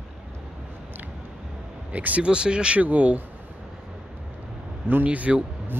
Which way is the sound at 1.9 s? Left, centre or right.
Right.